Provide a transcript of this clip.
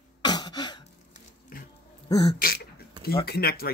Can you connect right?